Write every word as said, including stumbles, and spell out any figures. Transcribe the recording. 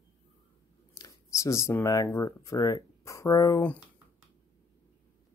This is the Maverick Pro.